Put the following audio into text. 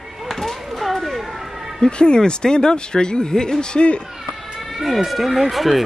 You can't even stand up straight. You hitting shit. You can't even stand up straight.